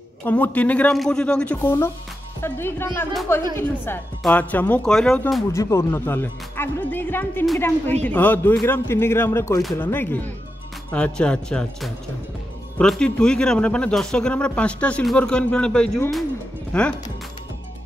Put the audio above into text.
ମୁଁ 3 ଗ୍ରାମ କହୁଛି, ତମେ କିଛି କହୁନ। ସାର୍, 2 ଗ୍ରାମ ଆଗରୁ କହିଥିଲୁ ସାର୍। ଆଚ୍ଛା, ମୁଁ କହିଲା ବେଳକୁ ତମେ ବୁଝିପାରୁନ ତାହେଲେ। ଆଗରୁ 2 ଗ୍ରାମ 3 ଗ୍ରାମ କହିଥିଲୁ। ହଁ, 2 ଗ୍ରାମ 3 ଗ୍ରାମରେ କହିଥିଲା ନାଇଁ କି? ଆଚ୍ଛା, ପ୍ରତି 2 ଗ୍ରାମରେ ମାନେ 10 ଗ୍ରାମରେ 5ଟା ସିଲଭର କଏନ୍ ଜଣେ ପାଇଯିବ। ହଁ।